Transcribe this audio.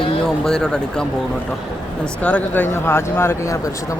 കഴിഞ്ഞു 9:30 അടുക്കാൻ പോകുന്നു കേട്ടോ. നിസ്കാരമൊക്കെ കഴിഞ്ഞു ഹാജിമാരൊക്കെ ഇങ്ങനെ പരിശുദ്ധ.